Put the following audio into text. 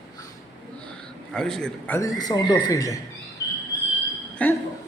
അത് ശരി. അത് സൗണ്ട് ഓഫ് ചെയ്യില്ലേ? ഏ?